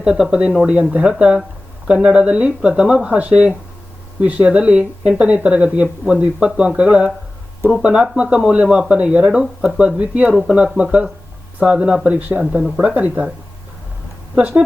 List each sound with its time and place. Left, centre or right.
0.0 s speech: centre
8.6 s speech: centre
8.9 s speech: centre
14.3 s speech: centre